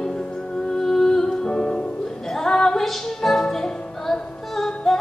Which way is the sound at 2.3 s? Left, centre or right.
Centre.